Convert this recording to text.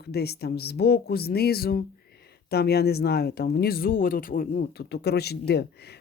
Десь там збоку, знизу, там, я не знаю, там внизу, отут, ну, тут, коротше, де.